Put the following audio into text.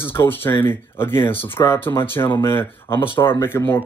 This is Coach Chaney. Again, subscribe to my channel, man. I'm going to start making more.